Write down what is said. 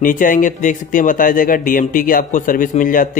नीचे आएंगे तो देख सकते हैं बताया जाएगा DMT की आपको सर्विस मिल जाती।